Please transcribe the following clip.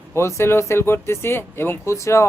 হোলসেলও sell করতেছি এবং খুচরাও।